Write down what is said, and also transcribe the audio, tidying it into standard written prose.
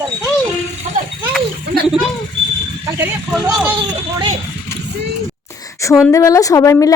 সন্ধেবেলা সবাই মিলে।